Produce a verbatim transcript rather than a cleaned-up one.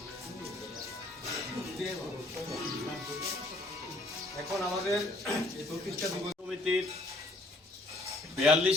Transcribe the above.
এখন আমাদের এই প্রতিষ্ঠা দিবস সমিতির বিয়াল্লিশ।